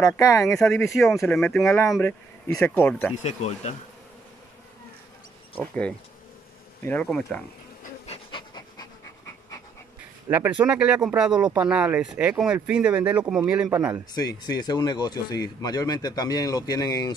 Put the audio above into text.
Acá en esa división se le mete un alambre y se corta. Y se corta. Ok. Míralo cómo están. La persona que le ha comprado los panales es con el fin de venderlo como miel en panal. Sí, ese es un negocio, sí. Mayormente también lo tienen en